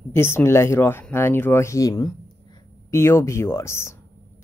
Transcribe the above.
বিসমিল্লাহির রহমানির রহিম। প্রিয় ভিউয়ার্স,